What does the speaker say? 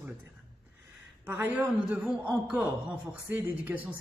Le terrain. Par ailleurs, nous devons encore renforcer l'éducation.